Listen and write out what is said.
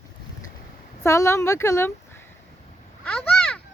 Sallan bakalım. Ama.